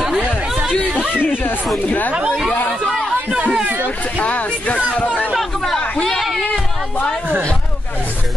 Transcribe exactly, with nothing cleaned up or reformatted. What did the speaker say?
Yeah. Huge asshole in the back. Yeah. Sucked ass. Got caught on that one. We got Lyle, Lyle got.